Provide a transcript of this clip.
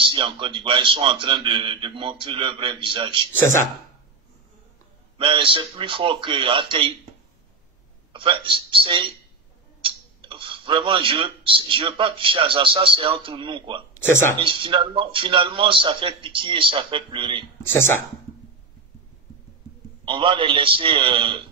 Ici en Côte d'Ivoire, ils sont en train de montrer leur vrai visage. C'est ça. Mais c'est plus fort que Atei. Enfin, c'est vraiment, je ne veux pas toucher à ça, ça c'est entre nous, quoi. C'est ça. Et finalement, ça fait pitié, ça fait pleurer. C'est ça. On va les laisser.